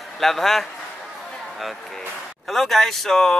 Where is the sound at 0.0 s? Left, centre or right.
Centre.